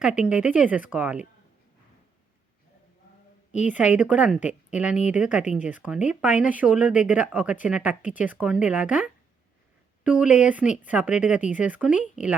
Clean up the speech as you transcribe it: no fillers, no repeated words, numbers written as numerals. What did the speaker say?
Cutting అయితే చేసేసుకోవాలి. ఈ సైడ్ కూడా అంతే, ఇలా నీట్గా కటింగ్ చేసుకోండి. పైన షోల్డర్ దగ్గర ఒక చిన్న టక్ ఇచ్చేసుకోండి. ఇలాగా 2 లేయర్స్ని సపరేట్గా తీసేసుకుని ఇలా.